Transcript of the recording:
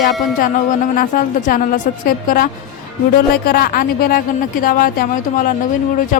आपण चॅनलवर नवीन असाल तर चॅनलला सबस्क्राईब करा, व्हिडिओ लाईक करा आणि बेल आयकॉन नक्की दाबा, त्यामुळे तुम्हाला नवीन व्हिडिओच्या.